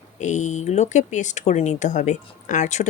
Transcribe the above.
এইগুলোকে পেস্ট করে নিতে হবে। আর ছোটো।